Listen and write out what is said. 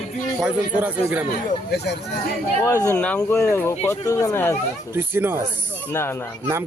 কয়জন চোর আছে ওই গ্রামে? কয়জন নাম করে দেবো, কতজন আছে? তুই চিনস? না না। নাম।